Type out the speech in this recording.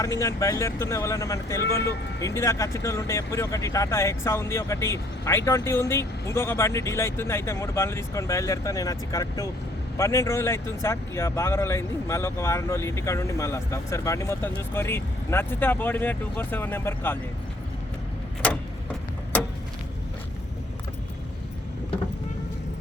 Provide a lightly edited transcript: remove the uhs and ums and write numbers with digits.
Morning అని బయలుదేరుతున్న వాళ్ళని మన తెలుగు వాళ్ళు ఇంటి దాకా వచ్చేటోళ్ళు ఉంటే ఎప్పుడు ఒకటి టాటా హెక్సా ఉంది, ఒకటి i20 ఉంది, ఇంకొక బండి డీల్ అవుతుంది. అయితే మూడు బండ్లు తీసుకొని బయలుదేరుతా. నేను వచ్చి కరెక్ట్ 12 రోజులు అవుతుంది సార్. ఇక బాగా రోజులు అయింది. మళ్ళీ ఒక వారం రోజులు ఇంటికాడ ఉండి మళ్ళీ వస్తా. ఒకసారి బండి మొత్తం చూసుకొని నచ్చితే ఆ బోర్డు మీద 247 నెంబర్ కాల్ చేయండి.